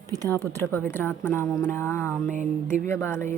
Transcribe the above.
పితా పుత్ర పవిత్రాత్మ నామమున ఆమేన్. దివ్య బాల.